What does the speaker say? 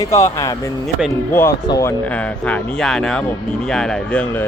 นี่ก็เป็นนี่เป็นพวกโซนขายนิยายนะครับผมมีนิยายหลายเรื่องเลย